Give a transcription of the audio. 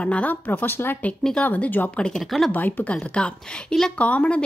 பண்ணாதான் ப்ரொஃபஷனலாக டெக்னிக்கலாக வந்து ஜாப் கிடைக்கிறதுக்கான வாய்ப்புகள் இருக்கா, இல்லை காமனாக?